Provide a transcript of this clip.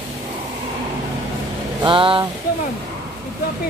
Ah. Ito, ma'am. Ito.